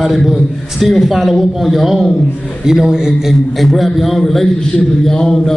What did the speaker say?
But still follow up on your own, you know, and grab your own relationship and your own.